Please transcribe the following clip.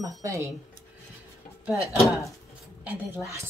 My thing. But, and they last.